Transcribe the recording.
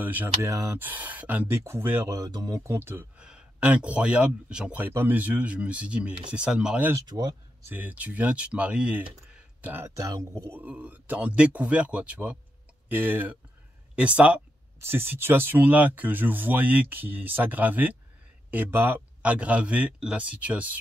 J'avais un découvert dans mon compte incroyable. J'en croyais pas mes yeux. Je me suis dit, mais c'est ça le mariage, tu vois. C'est, tu viens, tu te maries et t'as un gros, t'es en découvert, quoi, tu vois. Et ça, ces situations-là que je voyais qui s'aggravaient, et bah, aggraver la situation.